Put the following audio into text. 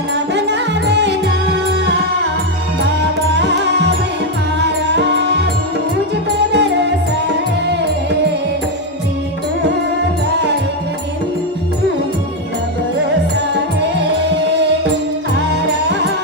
बना देना। बाबा मैं हारा, तुझ पे भरोसा है, जीतूंगा एक दिन, तू मेरा भरोसा है। हारा।